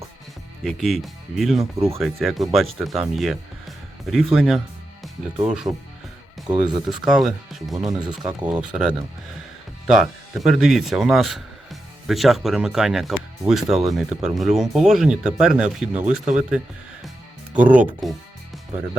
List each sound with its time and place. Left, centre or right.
0.6 s speech: centre
6.6 s speech: centre
7.9 s speech: centre
8.4 s speech: centre